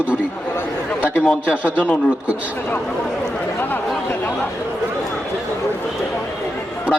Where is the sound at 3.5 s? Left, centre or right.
Left.